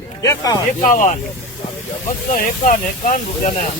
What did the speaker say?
51, 251, 51 રૂપિયાના.